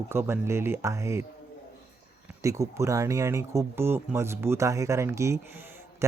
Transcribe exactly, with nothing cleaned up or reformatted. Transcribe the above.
बनलेली आहे. ती खूप पुराणी आणि खूप मजबूत आहे, कारण की.